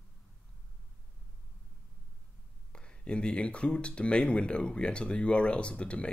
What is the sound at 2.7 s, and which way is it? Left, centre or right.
Speech, centre.